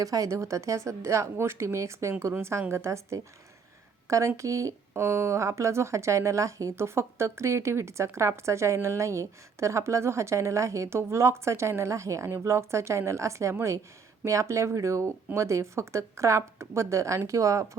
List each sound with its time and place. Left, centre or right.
0.0 s a woman's voice: right
4.4 s speech: right